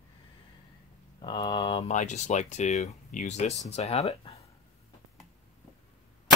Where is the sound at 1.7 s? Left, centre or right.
Left.